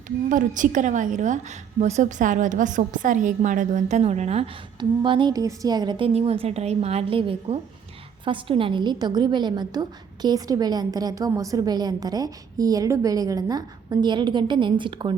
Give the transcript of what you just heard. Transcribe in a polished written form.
ತುಂಬ ರುಚಿಕರವಾಗಿರುವ ಬಸೊಪ್ಪು ಸಾರು ಅಥವಾ ಸೊಪ್ಪು ಸಾರು ಹೇಗೆ ಮಾಡೋದು ಅಂತ ನೋಡೋಣ. ತುಂಬಾ ಟೇಸ್ಟಿಯಾಗಿರುತ್ತೆ, ನೀವು ಒಂದ್ಸಲ ಟ್ರೈ ಮಾಡಲೇಬೇಕು. ಫಸ್ಟು ನಾನಿಲ್ಲಿ ತೊಗರಿಬೇಳೆ ಮತ್ತು ಕೇಸರಿ ಬೇಳೆ ಅಂತಾರೆ ಅಥವಾ ಮೊಸರು ಬೇಳೆ ಅಂತಾರೆ, ಈ ಎರಡು ಬೇಳೆಗಳನ್ನು ಒಂದು 2 ಗಂಟೆ ನೆನೆಸಿಟ್ಕೊಂಡು.